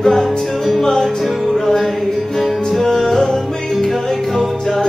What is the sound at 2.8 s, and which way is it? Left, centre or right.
Music, centre.